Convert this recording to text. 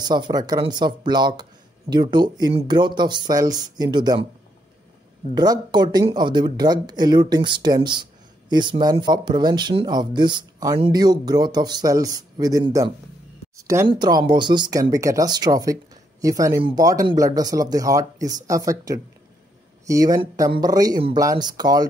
Of recurrence of block due to ingrowth of cells into them. Drug coating of the drug-eluting stents is meant for prevention of this undue growth of cells within them. Stent thrombosis can be catastrophic if an important blood vessel of the heart is affected. Even temporary implants called